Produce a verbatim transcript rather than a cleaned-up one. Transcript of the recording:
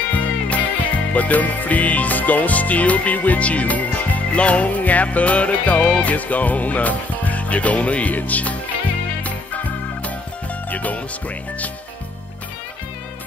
But them fleas gonna still be with you long after the dog is gone. You're gonna itch. You're gonna scratch.